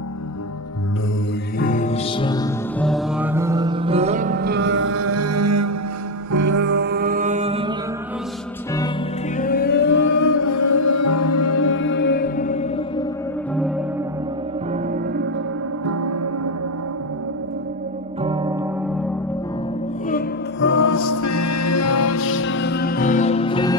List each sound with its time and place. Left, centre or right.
1.6 s music: left
2.8 s mantra: centre; by 5.7 s right
6.5 s music: right; by 7.7 s centre
9.4 s music: left
10.1 s music: left
15.8 s gong: right
18.2 s music: centre
20.1 s music: left
20.7 s music: left; by 23.8 s centre